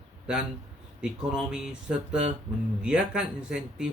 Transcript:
dan ekonomi serta menyediakan insentif.